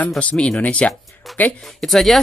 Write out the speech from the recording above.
resmi Indonesia. Oke, itu saja.